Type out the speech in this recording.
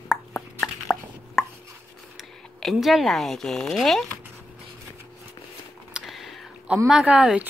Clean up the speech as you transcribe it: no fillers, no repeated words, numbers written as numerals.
엔젤라에게 엄마가.